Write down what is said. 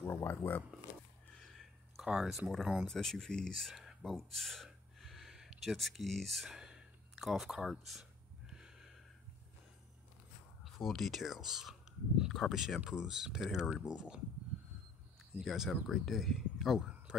World Wide Web. Cars, motorhomes, SUVs, boats, jet skis, golf carts. Full details. Carpet shampoos, pet hair removal. You guys have a great day. Oh, price.